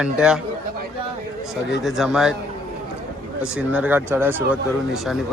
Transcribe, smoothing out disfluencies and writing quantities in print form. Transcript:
घंट्या सगळे इथे जमा आहेत. सिन्नर घाट चढायला सुरुवात करू. निशाणी पण.